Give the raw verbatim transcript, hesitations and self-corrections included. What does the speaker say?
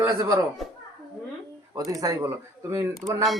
ক্লাসে পড়ো? ওদিক সাই বলো। তুমি তোমার নাম?